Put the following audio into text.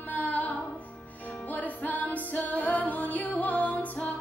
Mouth? What if I'm someone you won't talk?